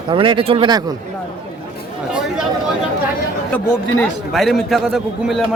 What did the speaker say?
তার মানে এটা চলবে না এখন। বোব জিনিস বাইরে মিথ্যা কথা কুমিল্লা।